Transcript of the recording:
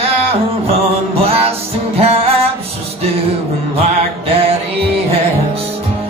Down on blasting caps, just doing like Daddy asked.